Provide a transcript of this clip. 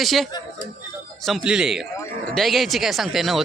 कशी आहे? संपलेली आहे. द्याय घ्यायची काय सांगताय? 90.